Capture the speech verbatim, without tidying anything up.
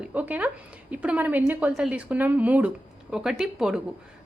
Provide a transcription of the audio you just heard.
ఓకేనా? ఇప్పుడు మనం ఎన్ని కొలతలు తీసుకున్నాం? మూడు. ఒకటి పొడుగు.